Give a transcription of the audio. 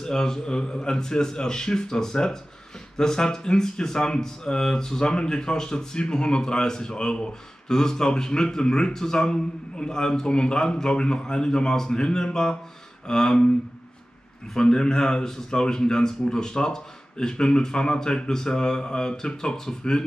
Ein CSR Shifter Set. Das hat insgesamt zusammen gekostet 730 Euro. Das ist, glaube ich, mit dem Rig zusammen und allem drum und dran, glaube ich, noch einigermaßen hinnehmbar. Von dem her ist es, glaube ich, ein ganz guter Start. Ich bin mit Fanatec bisher tiptop zufrieden.